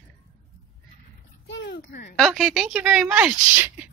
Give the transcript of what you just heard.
Dinner time. Okay, thank you very much.